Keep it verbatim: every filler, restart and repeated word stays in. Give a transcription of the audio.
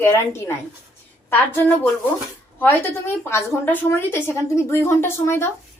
Guarantee নাই। তার জন্য বলবো, হয়তো তুমি পাঁচ ঘন্টা সময় দিতে, সেখানে তুমি দুই ঘন্টা সময় দাও।